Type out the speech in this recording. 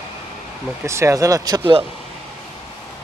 Một cái xe rất là chất lượng.